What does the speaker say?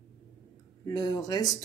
Le.